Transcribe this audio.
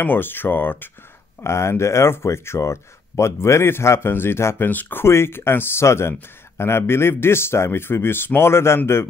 Tremors chart and the earthquake chart. But when it happens, it happens quick and sudden. And I believe this time it will be smaller than the